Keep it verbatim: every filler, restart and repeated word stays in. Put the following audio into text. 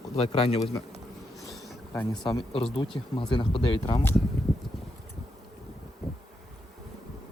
Давай крайню візьмемо. Крайні самі роздуті, в магазинах по дев'ять рамок.